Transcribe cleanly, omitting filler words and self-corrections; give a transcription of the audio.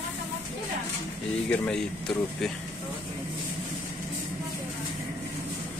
27 rupiya.